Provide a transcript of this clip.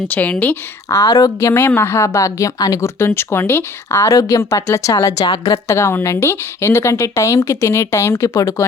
చేయండి. ఆరోగ్యమే మహాభాగ్యం అని గుర్తుంచుకోండి. ఆరోగ్యం పట్ల చాలా జాగ్రత్తగా ఉండండి. ఎందుకంటే టైంకి తిని టైంకి పడుకొని.